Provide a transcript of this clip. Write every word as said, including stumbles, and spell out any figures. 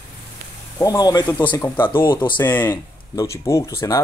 Como no momento eu não tô sem computador, tô sem notebook, tô sem nada.